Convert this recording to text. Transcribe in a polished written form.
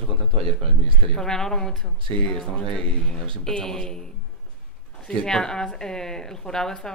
El contacto ayer con el ministerio. Pues me alegro mucho. Sí, estamos ahí, a ver si empezamos. Sí, además el jurado estaba.